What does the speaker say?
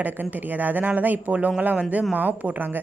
கிடக்குன்னு தெரியாது. அதனால தான் இப்போ உள்ளவங்களாம் வந்து மாவு போடுறாங்க.